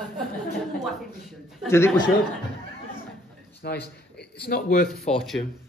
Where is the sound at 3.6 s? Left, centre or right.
Left.